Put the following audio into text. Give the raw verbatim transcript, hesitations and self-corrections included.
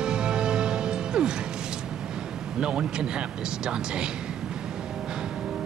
No one can have this, Dante.